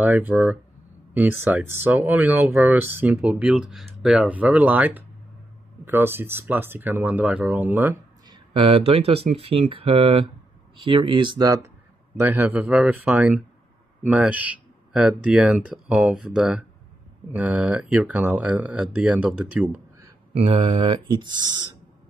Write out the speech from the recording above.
Driver inside. So all in all, very simple build. They are very light because it's plastic and one driver only. The interesting thing here is that they have a very fine mesh at the end of the ear canal, at the end of the tube. It's